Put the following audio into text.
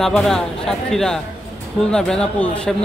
Navara, Satkhira, Khulna, Benapole,